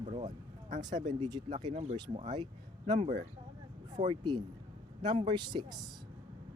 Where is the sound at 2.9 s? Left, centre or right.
Right.